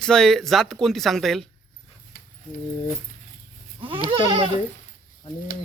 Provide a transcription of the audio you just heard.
जात कोणती सांगता येईल? बिट्टलमध्ये आणि.